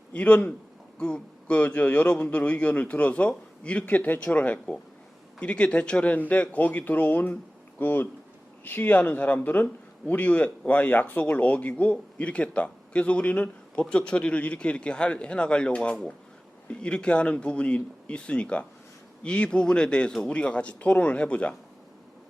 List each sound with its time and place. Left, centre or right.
0.1 s a man's voice: left